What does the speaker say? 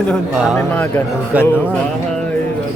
May mga ganon. Ganon. Bahay.